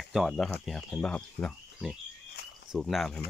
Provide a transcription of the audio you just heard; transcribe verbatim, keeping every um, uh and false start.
ยอดแล้วครับนี่ครับเห็นป่ะครับพี่น้องนี่ สูบน้ำเห็นไหม